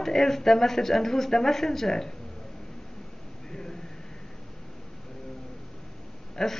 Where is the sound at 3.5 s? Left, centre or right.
Left.